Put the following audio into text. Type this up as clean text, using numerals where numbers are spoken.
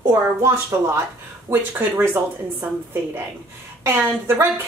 or washed a lot, which could result in some fading. And the red